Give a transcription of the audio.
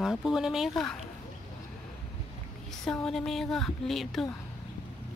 Apa warna merah? Pisang warna merah, pelik tu.